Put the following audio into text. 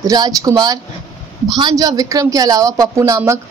राजकुमार, भांजा विक्रम के अलावा पप्पू नामक